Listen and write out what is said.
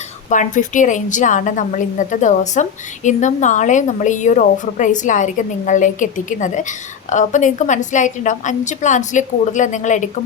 150 റേഞ്ചിലാണ് നമ്മൾ ഇന്നത്തെ ദിവസം, ഇന്നും നാളെയും നമ്മൾ ഈ ഒരു ഓഫർ പ്രൈസിലായിരിക്കും നിങ്ങളിലേക്ക് എത്തിക്കുന്നത്. അപ്പോൾ നിങ്ങൾക്ക് മനസ്സിലായിട്ടുണ്ടാവും, 5 പ്ലാന്റ്സിൽ കൂടുതൽ നിങ്ങൾ എടുക്കും.